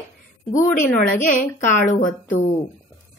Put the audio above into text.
ಗೂಡಿನೊಳಗೆ ಕಾಳು ಹೊತ್ತು.